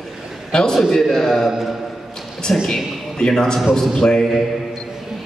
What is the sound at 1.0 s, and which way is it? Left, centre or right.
Speech, centre.